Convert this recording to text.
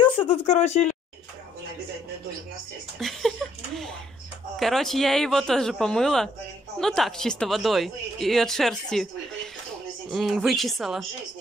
Тут, короче, Короче, я его тоже помыла. Ну так, чисто водой. И от шерсти вычесала.